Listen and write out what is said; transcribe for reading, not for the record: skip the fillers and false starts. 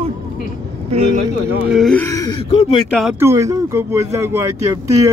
Mười mấy tuổi rồi? Con 18 tuổi rồi, con muốn ra ngoài kiếm tiền.